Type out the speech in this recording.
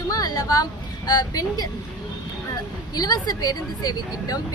அல்லவா பெண்கள் இலவச பேருந்து சேவை திட்டம்.